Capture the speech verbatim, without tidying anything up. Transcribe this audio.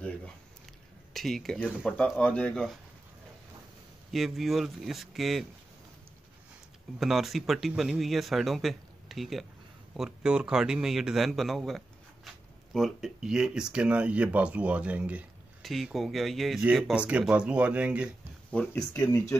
जाएगा। ठीक है। ये दुपट्टा आ जाएगा। ये व्यूअर्स इसके बनारसी पट्टी बनी हुई है साइडों पे, ठीक है, और प्योर खाड़ी में ये डिज़ाइन बना हुआ है। और ये इसके ना ये बाजू आ जाएंगे। ठीक हो गया। ये इसके बाजू ये इसके बाजू आ जाएंगे और इसके नीचे।